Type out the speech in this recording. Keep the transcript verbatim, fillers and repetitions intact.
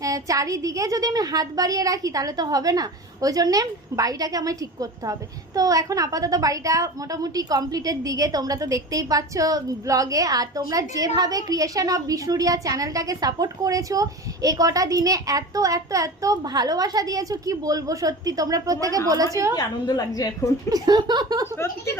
চারিদিকে যদি আমি হাত বাড়িয়ে রাখি তাহলে তো হবে না, ওই জন্যে বাড়িটাকে আমায় ঠিক করতে হবে। তো এখন আপাতত বাড়িটা মোটামুটি কমপ্লিটের দিকে, তোমরা তো দেখতেই পাচ্ছ ব্লগে। আর তোমরা যেভাবে ক্রিয়েশন অফ বিষ্ণুরিয়া চ্যানেলটাকে সাপোর্ট করেছো এ কটা দিনে, এত এত এত ভালোবাসা দিয়েছো, কি বলবো সত্যি। তোমরা প্রত্যেকে বলেছো। কি আনন্দ লাগছে এখন সত্যি।